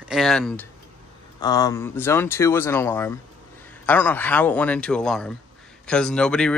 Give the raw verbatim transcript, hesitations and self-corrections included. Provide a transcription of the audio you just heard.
And um, zone two was an alarm. I don't know how it went into alarm because nobody